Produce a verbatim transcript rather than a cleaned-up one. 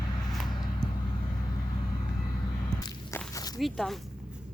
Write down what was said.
Witam.